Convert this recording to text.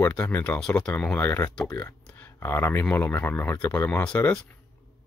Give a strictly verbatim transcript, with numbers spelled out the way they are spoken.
Fuertes mientras nosotros tenemos una guerra estúpida. Ahora mismo lo mejor mejor que podemos hacer es